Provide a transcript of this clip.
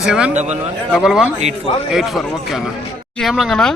7 11 11 84. 84. Okay అన్న. ఏం రంగన్నా?